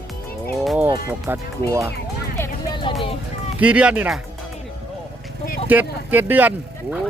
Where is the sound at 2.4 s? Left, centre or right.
Centre.